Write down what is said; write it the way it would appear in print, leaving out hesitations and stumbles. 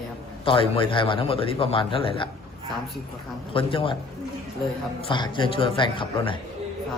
ครับ ต่อยมวยไทยมาทั้งหมดตอนนี้ประมาณเท่าไหร่ละ 30กว่าครั้ง คนจังหวัด เลยครับ ฝากเชิญชวนแฟนคลับเราหน่อย ฝา